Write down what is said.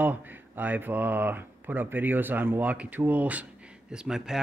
I've put up videos on Milwaukee tools. This is my